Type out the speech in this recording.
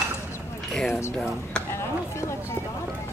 And